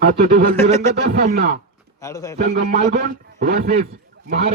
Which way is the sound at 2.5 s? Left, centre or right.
Right.